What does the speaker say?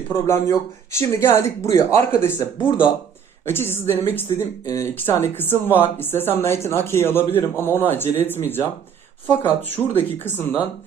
Problem yok. Şimdi geldik buraya. Arkadaşlar, burada açıkçası denemek istediğim iki tane kısım var. İstesem Nathan Ake'yi alabilirim ama ona acele etmeyeceğim. Fakat şuradaki kısımdan